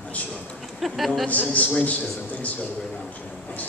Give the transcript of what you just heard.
Not sure. You're going to sing Swing Shift. I think it's the other way around, Jim.